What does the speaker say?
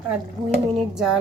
আর 2 minute জাল।